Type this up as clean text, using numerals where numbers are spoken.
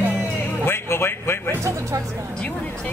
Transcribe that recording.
Wait, wait, wait, wait, wait. Until the truck's gone. Do you want to take?